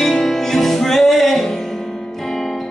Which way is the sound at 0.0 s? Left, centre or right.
Centre.